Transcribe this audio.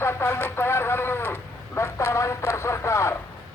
तालमीत तयार झालेले दत्ता माळी सरकार.